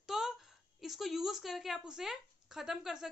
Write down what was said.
तो इसको यूज़ करके आप उसे ख़त्म कर सकते।